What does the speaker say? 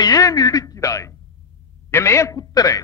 ஏன் இடிக்கிறாய்? என்னை ஏன் குத்துற?